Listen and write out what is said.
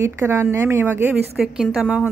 Beat කරන්නේ මේ වගේ විස්ක් එකකින් තමයි.